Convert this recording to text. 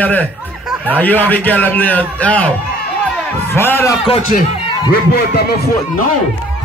There. You have a girl in there now. Father Coachy, report on my foot. No.